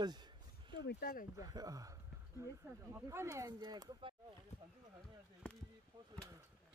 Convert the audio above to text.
좀 이따가 이제 뒤에서 막판에 이제 끝. 우리 반주를 할머니한테 이 코스를.